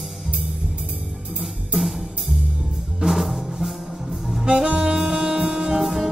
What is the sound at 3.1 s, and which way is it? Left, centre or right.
Music, centre.